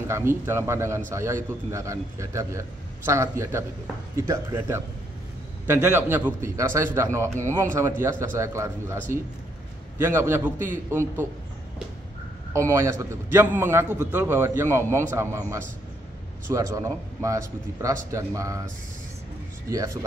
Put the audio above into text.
Kami dalam pandangan saya itu tindakan biadab ya, sangat biadab itu, tidak beradab. Dan dia nggak punya bukti, karena saya sudah ngomong sama dia, sudah saya klarifikasi, dia nggak punya bukti untuk omongannya seperti itu. Dia mengaku betul bahwa dia ngomong sama Mas Suharsono, Mas Budi Pras, dan Mas YF.